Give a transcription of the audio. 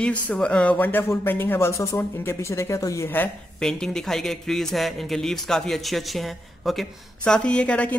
Leaves wonderful painting है also सोन। इनके पीछे देखें तो ये है पेंटिंग दिखाई गई, ट्रीज है, इनके लीव्स काफी अच्छे अच्छे हैं। ओके, साथ ही ये कह रहा है कि।